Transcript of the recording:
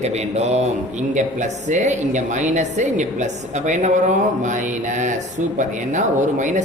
வேண்டும். இங்க பிளஸ், இங்க மைனஸ், இங்க பிளஸ். அப்ப என்ன வரும்? மைனஸ். சூப்பர். ஏன்னா ஒரு மைனஸ்.